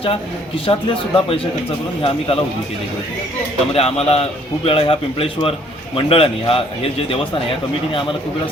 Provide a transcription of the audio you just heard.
खिशातले सुद्धा पैसे खर्च करून ह्या आम्ही कला उभी केलेली होती. त्यामध्ये आम्हाला खूप वेळा ह्या पिंपळेश्वर मंडळाने, हे जे देवस्थान आहे, ह्या कमिटीने आम्हाला खूप वेळा.